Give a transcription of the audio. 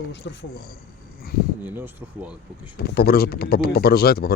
Оштрафували. Ні, не оштрафували поки що. Попереджайте.